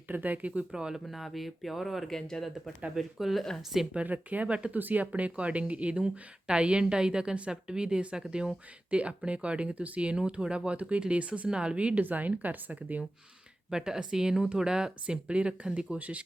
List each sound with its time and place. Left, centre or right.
0.1 s speech: right
0.7 s speech: centre
1.0 s speech: centre
2.9 s speech: centre
4.0 s speech: right
4.7 s speech: right
13.7 s speech: centre; by 16.2 s right